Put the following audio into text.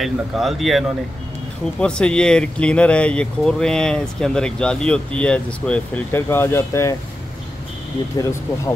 निकाल दिया इन्होंने। ऊपर से ये एयर क्लीनर है, ये खोल रहे हैं। इसके अंदर एक जाली होती है जिसको एयर फिल्टर कहा जाता है। ये फिर उसको।